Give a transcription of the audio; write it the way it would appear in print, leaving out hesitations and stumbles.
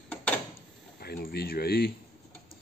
Aí no vídeo aí.